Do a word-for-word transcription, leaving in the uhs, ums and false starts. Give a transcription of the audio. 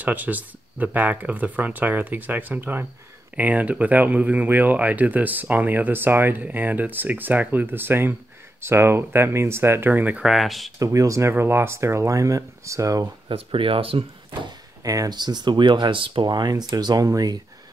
touches the back of the front tire at the exact same time. And without moving the wheel, I did this on the other side, and it's exactly the same. So that means that during the crash, the wheels never lost their alignment, so that's pretty awesome. And since the wheel has splines, there's only